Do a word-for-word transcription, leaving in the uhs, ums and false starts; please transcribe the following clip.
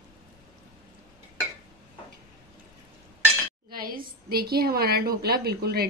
Guys देखिए हमारा ढोकला बिल्कुल रेडी।